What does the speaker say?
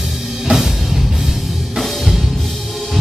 (no speech)